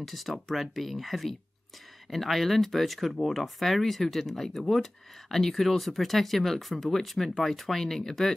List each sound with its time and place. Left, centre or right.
0.0 s speech: centre